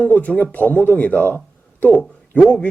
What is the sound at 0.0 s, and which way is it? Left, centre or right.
Speech, left.